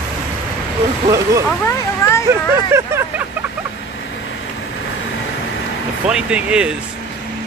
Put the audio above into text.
Look, look, look. All right, all right, all right, all right. The funny thing is,